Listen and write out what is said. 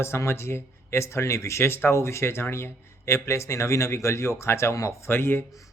સમજીએ, એ સ્થળની વિશેષતાઓ વિશે જાણીએ, એ પ્લેસની નવી નવી ગલીઓ ખાંચાઓમાં ફરીએ.